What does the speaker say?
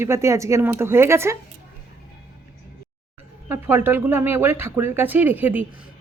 পাতি আজকের মতো হয়ে গেছে। আর ফল টলগুলো আমি একবারে ঠাকুরের কাছেই রেখে দিই।